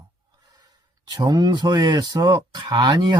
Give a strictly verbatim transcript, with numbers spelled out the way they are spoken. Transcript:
정서에서 간이.